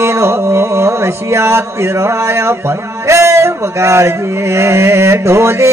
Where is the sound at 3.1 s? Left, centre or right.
Right.